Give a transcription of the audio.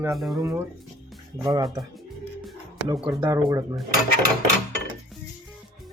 आलो रूमवर. बघा आता लवकर दार उघडत नाही.